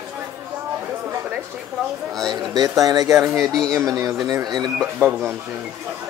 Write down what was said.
Alright, the best thing they got in here, these M&M's and the bubblegum machine.